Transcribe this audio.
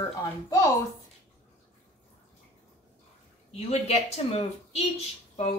On both, you would get to move each boat.